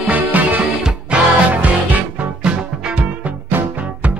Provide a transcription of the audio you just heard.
מתחילים.